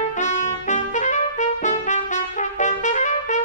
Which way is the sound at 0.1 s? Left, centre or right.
Left.